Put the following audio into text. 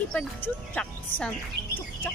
Pagchuchak sa chukchak.